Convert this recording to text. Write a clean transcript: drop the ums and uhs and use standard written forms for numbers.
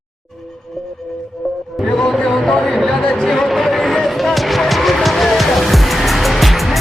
Пілоти готові, глядачі готові, є старт, поїхали!